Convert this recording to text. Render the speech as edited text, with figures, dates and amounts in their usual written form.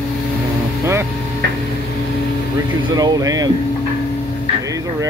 Richard's an old hand. He's a rare.